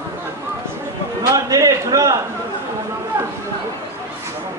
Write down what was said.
Tuna nereye Tuna?